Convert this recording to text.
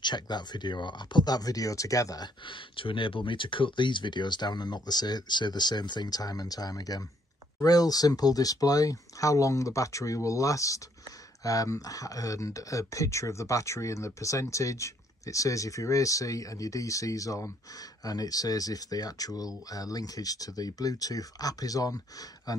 Check that video out. I put that video together to enable me to cut these videos down and not say the same thing time and time again. Real simple display, how long the battery will last, and a picture of the battery and the percentage. It says if your AC and your DC is on, and it says if the actual linkage to the Bluetooth app is on, and